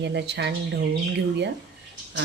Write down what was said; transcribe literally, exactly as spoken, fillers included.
याला छान ढवळून घेऊया.